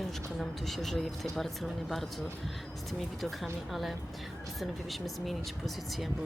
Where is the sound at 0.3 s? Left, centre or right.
Centre.